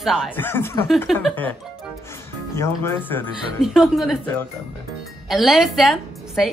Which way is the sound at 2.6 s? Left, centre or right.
Centre.